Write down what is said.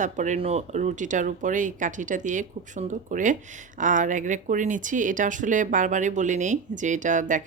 তারপরে রুটিটার উপরে এই কাঠিটা দিয়ে খুব সুন্দর করে আর এক করে নিচ্ছি। এটা আসলে বারবারই বলে নেই যে এটা।